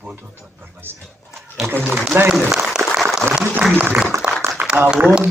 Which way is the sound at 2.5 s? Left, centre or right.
Centre.